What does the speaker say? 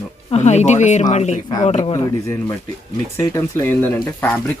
ఇది వేరు మళ్ళీ border కూడా. డిజైన్ బట్టి. మిక్స్ ఐటమ్స్ లో ఏంటంటే ఫ్యాబ్రిక్.